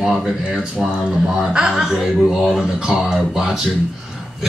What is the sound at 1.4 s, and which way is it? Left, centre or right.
A man's voice, centre.